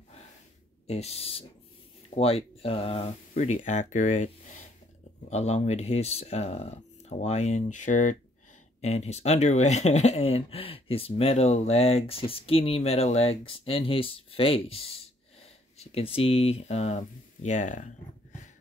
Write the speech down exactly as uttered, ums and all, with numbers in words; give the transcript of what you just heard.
Is quite uh, pretty accurate, along with his uh, Hawaiian shirt and his underwear and his metal legs, his skinny metal legs, and his face. As you can see, um, yeah.